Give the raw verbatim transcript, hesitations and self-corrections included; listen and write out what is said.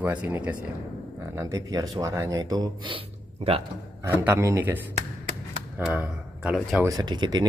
Dua sini guys ya. Nah, nanti biar suaranya itu enggak hantam ini guys. Nah, kalau jauh sedikit ini.